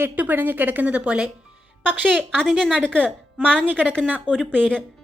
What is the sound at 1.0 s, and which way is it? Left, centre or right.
Speech, right.